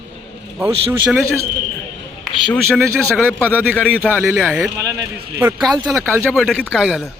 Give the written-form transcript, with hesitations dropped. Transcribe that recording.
भाऊ, शिवसेनेचे सगळे पदाधिकारी इथं आलेले आहेत. मला नाही दिसले. बरं, काल चला, कालच्या बैठकीत काय झालं?